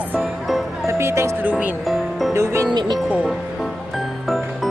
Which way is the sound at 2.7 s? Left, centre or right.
Right.